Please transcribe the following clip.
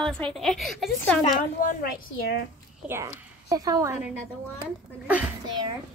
Oh, it's right there. I just found one right here. Yeah. I found one. Found another one underneath there.